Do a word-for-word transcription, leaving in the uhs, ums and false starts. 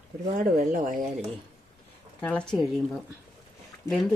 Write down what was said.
ഒരുപാട് വെള്ളമായാലേ തിളച്ച് കഴിയുമ്പം വെന്ത്.